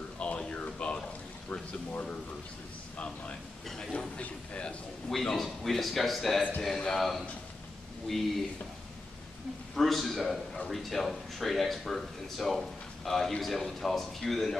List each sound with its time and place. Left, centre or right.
0.2 s a sound: left
1.5 s speech: left
3.6 s speech: centre
5.1 s speech: centre
9.8 s speech: centre